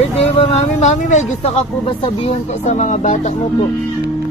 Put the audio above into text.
Birthday ba, Mami? Mami, may gusto ka po ba sabihin po sa mga bata mo po?